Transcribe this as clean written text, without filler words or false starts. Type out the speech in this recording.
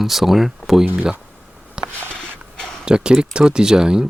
성을 보입니다. 자, 캐릭터 디자인.